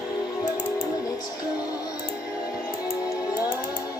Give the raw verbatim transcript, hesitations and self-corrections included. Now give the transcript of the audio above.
But when it's gone, love.